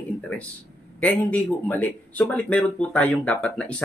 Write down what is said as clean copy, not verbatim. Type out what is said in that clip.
Interest. Kaya hindi ho mali. Subalit meron po tayong dapat na isa.